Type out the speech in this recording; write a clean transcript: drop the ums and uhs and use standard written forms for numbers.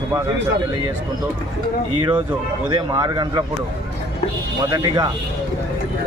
శుభాకాంక్షలు తెలియజేసుకుంటూ ఈరోజు ఉదయం 6 గంటలప్పుడు మొదటిగా.